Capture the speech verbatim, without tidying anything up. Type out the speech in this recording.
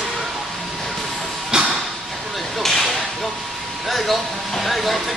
Check your legs. Go. Go. There you go. There you go. Take